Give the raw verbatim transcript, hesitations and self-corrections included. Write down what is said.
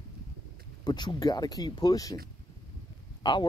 But you gotta keep pushing. I work.